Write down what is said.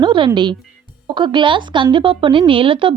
రండి. ఒక గ్లాస్ కందిపప్పుని నీళ్ళతో